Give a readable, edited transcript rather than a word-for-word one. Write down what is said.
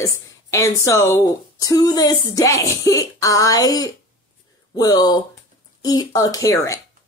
And so to this day, I will eat a carrot.